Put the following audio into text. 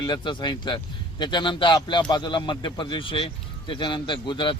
जिल्ह्याचं सांगितलं. त्याच्यानंतर आपल्या बाजूला मध्य प्रदेश आहे, त्याच्यानंतर गुजरात.